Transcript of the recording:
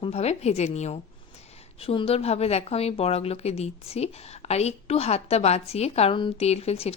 এরকমভাবে ভেজে নিও। সুন্দরভাবে দেখো আমি বড়াগুলোকে দিচ্ছি, আর একটু হাতটা বাঁচিয়ে, কারণ তেল ফেল।